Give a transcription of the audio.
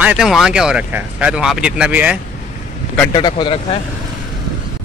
वहाँ क्या हो रखा है, शायद वहाँ पे जितना भी है गड्ढा वड्ढा खोद रखा है।